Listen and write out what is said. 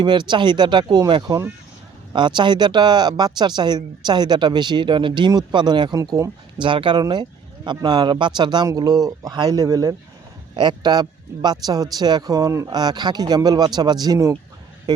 ডিমের চাহিদাটা কম এখন, চাহিদাটা বাচ্চার চাহিদাটা বেশি, মানে ডিম উৎপাদন এখন কম, যার কারণে আপনার বাচ্চার দামগুলো হাই লেভেলের। একটা বাচ্চা হচ্ছে এখন খাকি ক্যাম্বেল বাচ্চা বা ঝিনুক।